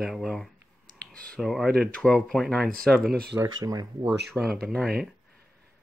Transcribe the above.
That well. So I did 12.97. This was actually my worst run of the night.